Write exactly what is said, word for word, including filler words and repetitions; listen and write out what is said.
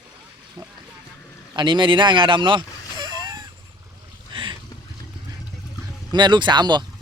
อันนี้แม่ดีน่างาดำเนาะ แม่ลูกสามบ่